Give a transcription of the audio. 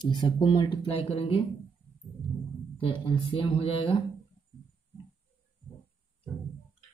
ये सबको मल्टीप्लाई करेंगे तो LCM हो जाएगा।